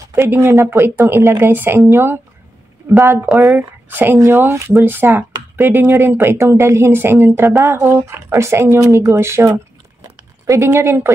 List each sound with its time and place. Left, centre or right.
0.1 s speech: right
1.0 s speech: right
1.4 s speech: right
1.8 s speech: right
3.5 s speech: right
8.7 s a woman's voice: right
10.7 s speech: right